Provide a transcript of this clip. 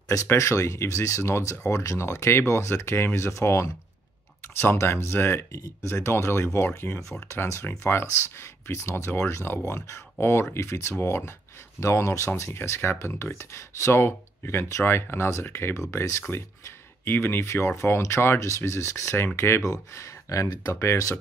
Especially if this is not the original cable that came with the phone. Sometimes they don't really work even for transferring files if it's not the original one, or if it's worn down or something has happened to it. So you can try another cable basically. Even if your phone charges with this same cable and it appears